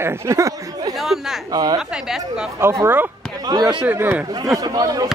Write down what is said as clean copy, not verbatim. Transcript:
No, I'm not. All right. I play basketball. Oh, for real? Yeah. Do your shit then.